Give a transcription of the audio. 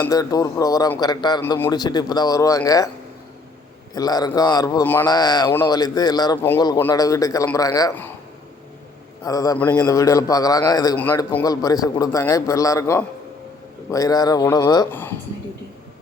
வந்து tour program கரெக்டாக இருந்து முடிச்சுட்டு இப்போ தான் வருவாங்க. எல்லாருக்கும் அற்புதமான உணவளித்து எல்லோரும் பொங்கல் கொண்டாட வீட்டுக்கு கிளம்புறாங்க. அதை தான் இப்போ நீங்கள் இந்த வீடியோவில் பார்க்குறாங்க. இதுக்கு முன்னாடி பொங்கல் பரிசு கொடுத்தாங்க. இப்போ எல்லாருக்கும் வயிறார உணவு. It's my duty.